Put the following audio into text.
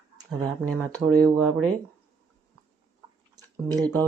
હવે આપણે એમાં થોડું એવું આપણે મિલ્ક પાવડર.